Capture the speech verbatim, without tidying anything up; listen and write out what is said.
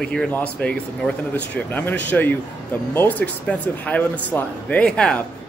Here in Las Vegas, the north end of the Strip. And I'm gonna show you the most expensive high limit slot they have.